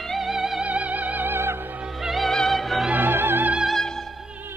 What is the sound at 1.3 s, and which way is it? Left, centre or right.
Music, right.